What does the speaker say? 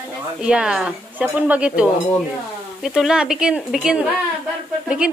Ya, saya pun begitu. Itulah bikin